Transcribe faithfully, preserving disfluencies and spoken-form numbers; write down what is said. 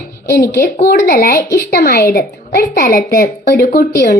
എനിക്ക് കൂടുതലായി ഇഷ്ടമായത്. ഒരു സ്ഥലത്ത് ഒരു കുട്ടിയുണ്ട്.